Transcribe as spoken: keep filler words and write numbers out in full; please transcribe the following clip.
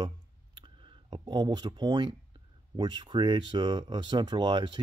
a, almost a point, which creates a, a centralized heat.